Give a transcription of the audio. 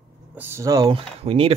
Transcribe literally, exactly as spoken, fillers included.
So we need to